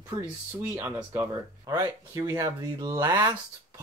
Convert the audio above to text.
Pretty sweet on this cover. All right, here we have the last